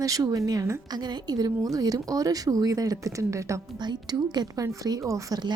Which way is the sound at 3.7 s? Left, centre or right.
Right.